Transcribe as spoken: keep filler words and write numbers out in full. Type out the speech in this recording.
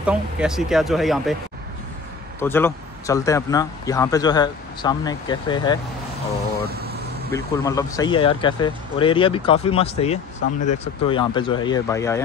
हूँ कैसी क्या जो है यहाँ पे। तो चलो चलते हैं अपना। यहाँ पे जो है सामने कैफ़े है और बिल्कुल मतलब सही है यार कैफ़े, और एरिया भी काफ़ी मस्त है ये। सामने देख सकते हो यहाँ पे जो है ये भाई आए।